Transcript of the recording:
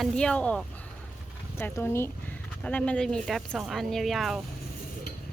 อันที่เอาออก จากตรงนี้ตอนแรกมันจะมีแป๊บสองอันยาวๆ